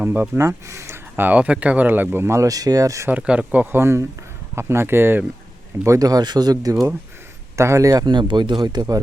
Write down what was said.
সম্ভব না, অপেক্ষা করা লাগবে। মালয়েশিয়ার সরকার কখন আপনাকে বৈধ হওয়ার সুযোগ দিব, তাহলে আপনি বৈধ হইতে পারবেন।